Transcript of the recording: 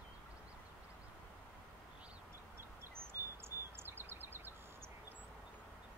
(no speech)